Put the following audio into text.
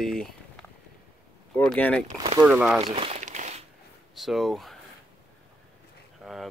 The organic fertilizer. So